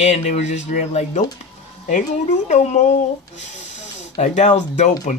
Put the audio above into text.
End, it was just straight like, nope, ain't gonna do no more. Like, that was dope.